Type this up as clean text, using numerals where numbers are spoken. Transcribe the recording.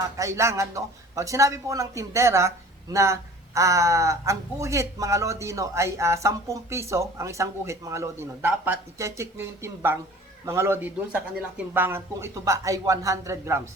Kailangan, no? Pag sinabi po ng tindera na ang guhit, mga lodi, no, ay 10 piso ang isang guhit, mga lodi, no, dapat i-check nyo yung timbang, mga lodi, dun sa kanilang timbangan kung ito ba ay 100 grams.